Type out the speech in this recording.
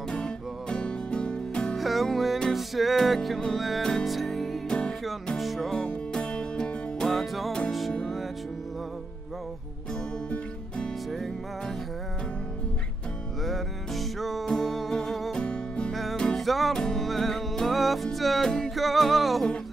Above. And when you're sick and let it take control, why don't you let your love grow? Take my hand, let it show, and don't let love turn cold.